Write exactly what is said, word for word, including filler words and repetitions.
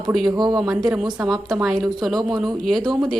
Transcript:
అప్పుడు యెహోవా మందిరము సమాప్తమాయెను. సొలొమోను ఎదోము.